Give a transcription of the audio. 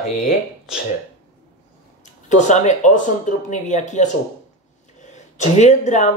છે. તો સામે અસંતૃપ્તની વ્યાખ્યા શું? જે દ્રાવણ